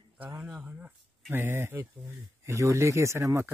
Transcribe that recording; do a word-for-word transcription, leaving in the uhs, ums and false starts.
Kana kana. Eh, Ijoollee keessan amma akka.